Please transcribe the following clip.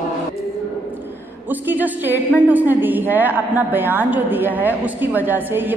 उसकी जो स्टेटमेंट उसने दी है, अपना बयान जो दिया है, उसकी वजह से ये।